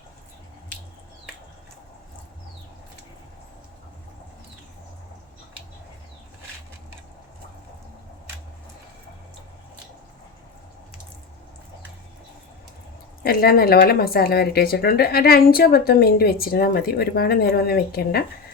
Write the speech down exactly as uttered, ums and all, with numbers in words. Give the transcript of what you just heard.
എല്ലാം നല്ലപോലെ മസാല പുരട്ടി വെച്ചിട്ടുണ്ട്. ഒരു അഞ്ചോ പത്തോ മിനിറ്റ് വെച്ചിരുന്നാൽ മതി, ഒരുപാട് നേരമൊന്നും വെക്കണ്ട.